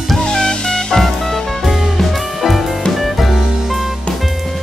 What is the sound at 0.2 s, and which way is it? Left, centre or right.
Music, left.